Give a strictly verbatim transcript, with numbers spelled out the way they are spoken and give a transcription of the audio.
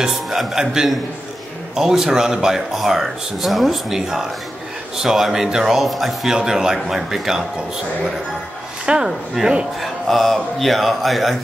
Just, I've, I've been always surrounded by art since I was knee high. So I mean, they're all. I feel they're like my big uncles or whatever. You Oh, great. know, uh, yeah, I, I.